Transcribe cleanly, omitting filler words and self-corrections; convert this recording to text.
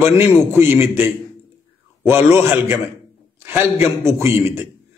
Gobannimuu ku yimiday, waa loo halgamay, halgan buu ku yimiday.